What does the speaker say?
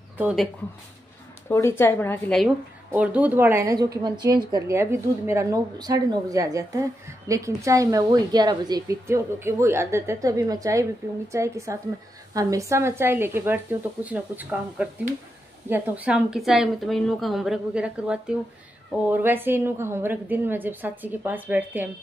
तो देखो थोड़ी चाय बना के लाई हूँ। और दूध वाला है ना जो कि मैंने चेंज कर लिया। अभी दूध मेरा 9, 9:30 बजे आ जाता है, लेकिन चाय मैं वही 11 बजे पीती हूँ क्योंकि वही आदत है। तो अभी मैं चाय भी पीऊँगी। चाय के साथ में हमेशा मैं चाय लेके बैठती हूँ तो कुछ ना कुछ काम करती हूँ, या तो शाम की चाय में तो मैं इन्नू का होमवर्क वगैरह करवाती हूँ, और वैसे इन्नू का होमवर्क दिन में जब साची के पास बैठते हैं।